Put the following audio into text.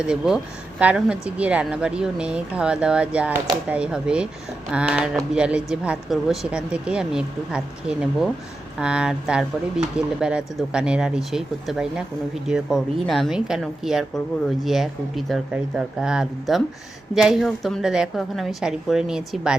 দেবো, কারণ হচ্ছে গিয়ে রান্নাবাড়িও নেই, খাওয়া দাওয়া যা আছে তাই হবে। আর বিড়ালের যে ভাত করব সেখান থেকেই আমি একটু ভাত খেয়ে নেব। আর তারপরে বিকেলবেলা তো দোকানের আর ইসেই করতে পারি না, কোনো ভিডিও করি না আমি, কেন কি আর করবো, রোজই এক রুটি তরকারি তরকা আলুর দম। যাই হোক, তোমরা দেখো এখন আমি শাড়ি পরে নিয়েছি।